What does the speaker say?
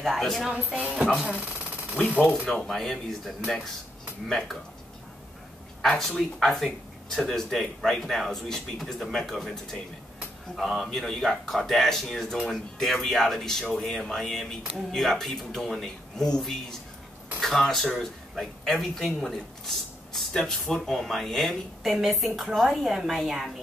That. You know what I'm saying? We both know Miami is the next mecca. Actually, I think to this day, right now, as we speak, is the mecca of entertainment. You know, you got Kardashians doing their reality show here in Miami. You got people doing their movies, concerts, like everything when it steps foot on Miami. They're missing Claudia in Miami.